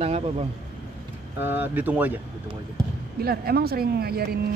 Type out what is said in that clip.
Apa, Bang? Ditunggu aja, ditunggu aja. Billar, emang sering ngajarin.